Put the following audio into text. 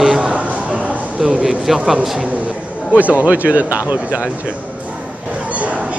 也好，对我们也比较放心。为什么会觉得打会比较安全？